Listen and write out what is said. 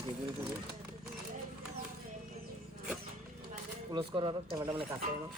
Close করো, আর camera মানে কাছে।